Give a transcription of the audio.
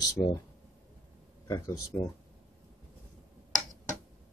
Small. Packs are small.